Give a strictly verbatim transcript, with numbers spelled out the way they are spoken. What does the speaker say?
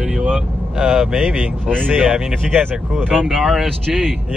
Video up? Uh, maybe. We'll see. I mean, if you guys are cool with it. Come to R S G.